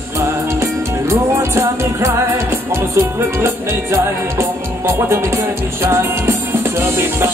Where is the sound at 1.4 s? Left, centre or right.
Right.